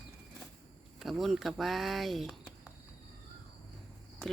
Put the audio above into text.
กระวนกระวาย